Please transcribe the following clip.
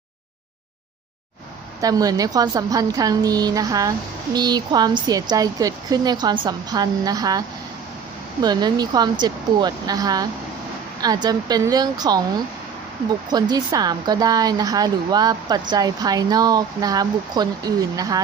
แต่เหมือนในความสัมพันธ์ครั้งนี้นะคะ มีความเสียใจเกิดขึ้นในความสัมพันธ์นะคะ เหมือนมันมีความเจ็บปวดนะคะ อาจจะเป็นเรื่องของบุคคลที่ 3 ก็ได้นะคะ หรือว่าปัจจัยภายนอกนะคะ บุคคลอื่นนะคะ